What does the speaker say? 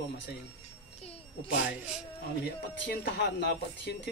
Koma sei in. Upai um hi Pathen thahatna, Pathen thil.